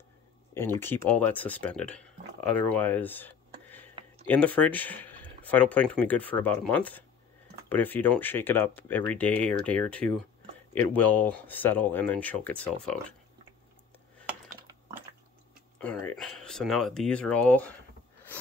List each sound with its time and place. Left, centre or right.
0.6 s speech: centre
15.8 s speech: centre